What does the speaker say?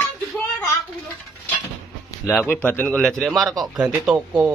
Jebole kok aku lho. Lah kuwi batin kok lah jere mar kok ganti toko.